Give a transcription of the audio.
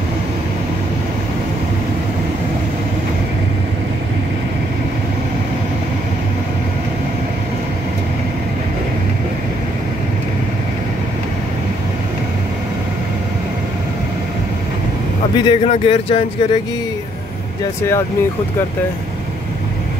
अभी देखना gear change करेगी जैसे आदमी खुद करता है।